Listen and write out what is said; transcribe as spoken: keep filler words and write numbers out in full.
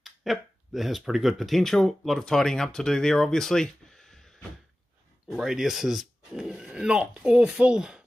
Yep, that has pretty good potential. A lot of tidying up to do there, obviously. Radius is not awful.